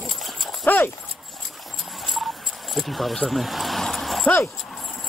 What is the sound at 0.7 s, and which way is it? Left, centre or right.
Dog, left.